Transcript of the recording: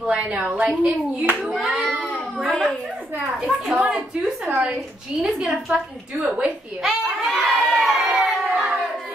I know. Like, if you want to do something, Gina's gonna fucking do it with you.